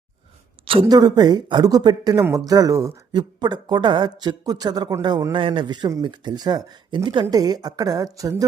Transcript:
చంద్రుడిపై అడుగుపెట్టిన ముద్రలు ఇప్పటికి కూడా చెక్కు చెదరకుండా ఉన్నాయన్న విషయం మీకు తెలుసా? ఎందుకంటే అక్కడ చంద్రుడు.